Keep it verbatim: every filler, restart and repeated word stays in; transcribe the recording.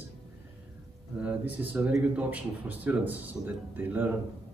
Uh, this is a very good option for students so that they learn.